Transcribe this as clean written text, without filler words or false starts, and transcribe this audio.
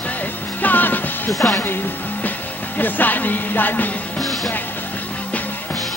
'Cause I need, yes I need music.